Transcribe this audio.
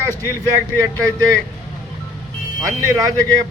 steel factory ఎట్లయితే అన్ని రాజకీయ